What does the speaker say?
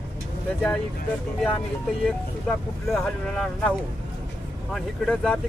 त्याच्या इकडं तुम्ही आम्ही इथं एक सुद्धा कुठलं हलवणार नाही आणि इकडं जात.